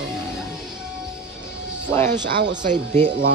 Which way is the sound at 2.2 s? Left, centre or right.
Right.